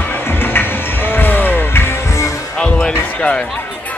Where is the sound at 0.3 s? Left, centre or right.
Left.